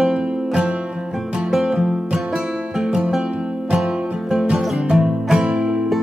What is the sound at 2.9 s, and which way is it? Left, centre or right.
Music, centre.